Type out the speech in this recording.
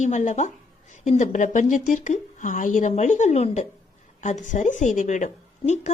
அல்லவா? இந்த பிரபஞ்சத்திற்கு 1000 வழிகள் உண்டு. அது சரி செய்துவிடும். நீ.